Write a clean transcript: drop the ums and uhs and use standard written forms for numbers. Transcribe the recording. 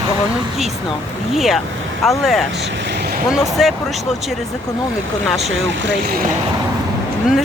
Ну дійсно, є. Але ж воно все пройшло через економіку нашої України.